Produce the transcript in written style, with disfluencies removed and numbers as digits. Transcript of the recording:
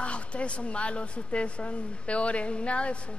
Ah, ustedes son malos, ustedes son peores, ni nada de eso.